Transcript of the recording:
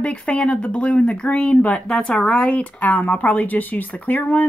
Big fan of the blue and the green, but that's all right. I'll probably just use the clear one.